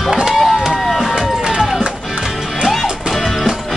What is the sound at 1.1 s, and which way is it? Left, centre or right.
Run, centre.